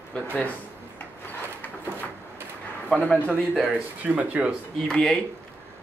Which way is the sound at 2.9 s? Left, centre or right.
Left.